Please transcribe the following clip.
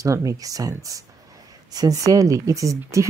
Not make sense. Sincerely, it is difficult.